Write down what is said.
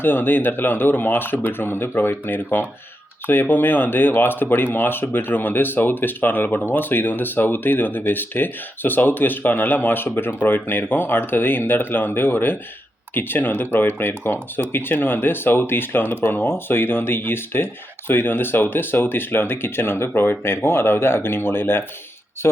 அடுத்து வந்து இந்த இடத்துல வந்து ஒரு மாஸ்டர் பெட்ரூம் வந்து ப்ரொவைட் பண்ணியிருக்கோம். ஸோ எப்போவுமே வந்து வாஸ்துப்படி மாஸ்டர் பெட்ரூம் வந்து சவுத் வெஸ்ட் கார்னரில் பண்ணுவோம். ஸோ இது வந்து சவுத்து, இது வந்து west. So south west கார்னரில் master bedroom provide பண்ணியிருக்கோம். அடுத்தது இந்த இடத்துல வந்து ஒரு கிச்சன் வந்து ப்ரொவைட் பண்ணியிருக்கோம். ஸோ கிச்சன் வந்து சவுத் ஈஸ்ட்டில் வந்து பண்ணுவோம். ஸோ இது வந்து ஈஸ்ட்டு, ஸோ இது வந்து சவுத்து, சவுத் ஈஸ்ட்டில் வந்து கிச்சன் வந்து ப்ரொவைட் பண்ணியிருக்கோம், அதாவது அக்னி மூலையில். ஸோ.